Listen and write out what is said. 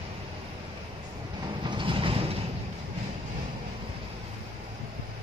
(no speech)